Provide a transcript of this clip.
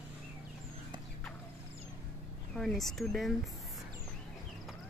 Hao ni students.